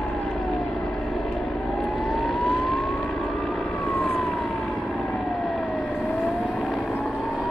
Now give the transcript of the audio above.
(no speech)